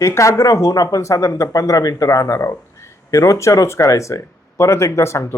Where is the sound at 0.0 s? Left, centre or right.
Left.